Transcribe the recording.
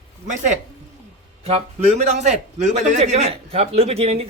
ไม่เสร็จ ครับ หรือไม่ต้องเสร็จหรือไป ไม่ต้องเสร็จก็ได้ เรื่อยๆทีนี้ ครับหรือไปทีละนิด